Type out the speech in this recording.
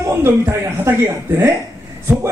モンドみたいな畑があってね、そこ。